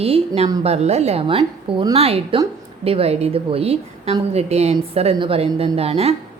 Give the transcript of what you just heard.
ഈ നമ്പറിൽ 11 പൂർണ്ണമായിട്ടും ഡിവൈഡ് ചെയ്ത് പോയി. നമുക്ക് കിട്ടിയ ആൻസർ എന്ന് പറയുന്നത് എന്താണ്?